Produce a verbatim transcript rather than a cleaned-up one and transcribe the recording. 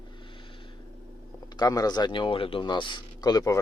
От, камера заднього огляду у нас, коли повертається.